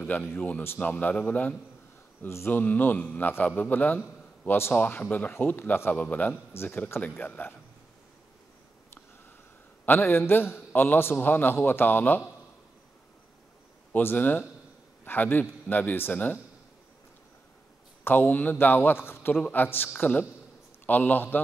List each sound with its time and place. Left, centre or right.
0.0 s a man's voice: left
2.2 s a man's voice: left
4.7 s a man's voice: left
6.3 s a man's voice: left
9.8 s a man's voice: left
13.9 s a man's voice: left
18.0 s a man's voice: left